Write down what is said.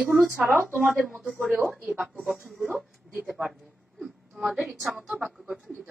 এগুলো ছাড়াও তোমাদের মতো করেও এই বাক্য গঠনগুলো দিতে পারবে, তোমাদের ইচ্ছা মতো বাক্য গঠন দিতে।